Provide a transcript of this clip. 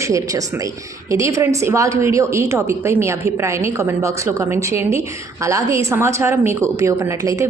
Share చేసింది. ఇది friends ఇవాళ వీడియో. ఈ టాపిక్పై మీ అభిప్రాయాన్ని కామెంట్ బాక్స్లో కామెంట్ చేయండి. అలాగే ఈ సమాచారం మీకు ఉపయోగపడినట్లయితే.